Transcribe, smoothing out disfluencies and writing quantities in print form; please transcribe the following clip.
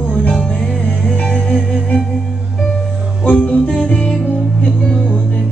Perdóname cuando te digo que no te.